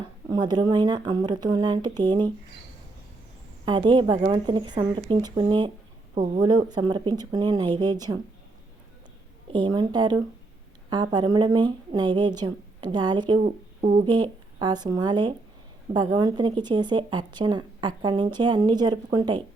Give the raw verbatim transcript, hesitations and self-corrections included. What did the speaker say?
మధురమైన అమృతం లాంటి తేనె. అదే భగవంతునికి సమర్పించుకునే పువ్వులు, సమర్పించుకునే నైవేద్యం. ఏమంటారు? ఆ పరిమళమే నైవేద్యం. గాలికి ఊగే ఆ సుమాలే భగవంతునికి చేసే అర్చన. అక్కడి నుంచే అన్నీ జరుపుకుంటాయి.